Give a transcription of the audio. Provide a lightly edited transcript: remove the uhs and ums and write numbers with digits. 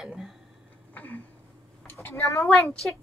Number one, check.